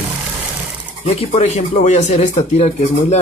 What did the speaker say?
Y aquí, por ejemplo, voy a hacer esta tira que es muy larga.